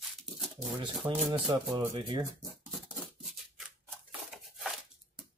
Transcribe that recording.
So we're just cleaning this up a little bit here.